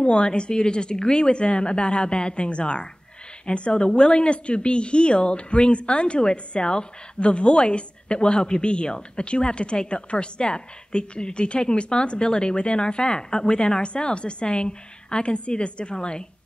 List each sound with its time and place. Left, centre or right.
0.0 s a woman's voice: left